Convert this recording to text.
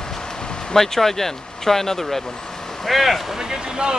Mike, try again. Try another red one. Yeah, let me get you another.